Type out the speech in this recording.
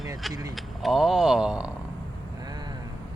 Chili. Oh. Ah.